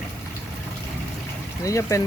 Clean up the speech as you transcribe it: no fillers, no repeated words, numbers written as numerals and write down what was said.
นี่จะเป็น